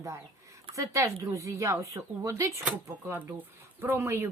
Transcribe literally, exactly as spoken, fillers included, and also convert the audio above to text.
Це теж, друзі, я ось у водичку покладу, промию.